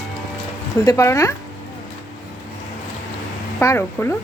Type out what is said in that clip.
খুলতে পারো না? পারো, খোলো।